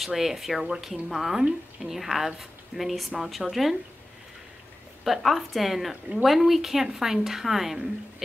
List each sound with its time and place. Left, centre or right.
0.0 s speech: centre
5.0 s a woman's voice: centre